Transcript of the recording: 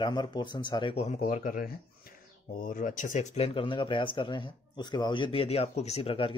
Grammar portion सारे को हम कवर कर रहे हैं और अच्छे से एक्सप्लेन करने का प्रयास कर रहे हैं। उसके बावजूद भी यदि आपको किसी प्रकार की